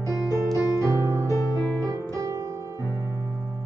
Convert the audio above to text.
(no speech)